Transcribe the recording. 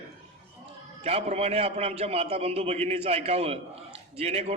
त्याप्रमाणे आपण आमच्या माता बंधू भगिनीचं ऐकावं, जेणेकरून.